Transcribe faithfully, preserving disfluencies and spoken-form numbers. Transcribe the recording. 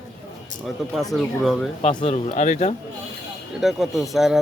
হয়তো পাঁচের উপরে হবে। পাঁচ হাজার উপর। আর এটা? এটা কত? চার।